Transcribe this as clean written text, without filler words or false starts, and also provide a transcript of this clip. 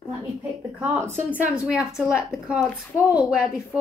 Let me pick the card. Sometimes we have to let the cards fall where they fall.